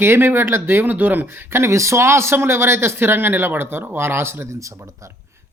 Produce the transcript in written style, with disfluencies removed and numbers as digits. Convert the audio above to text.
ఏమి వేట్ల దేవుని దూరం. కానీ విశ్వాసములు ఎవరైతే స్థిరంగా నిలబడతారో వారు ఆశీర్వదించబడతారు.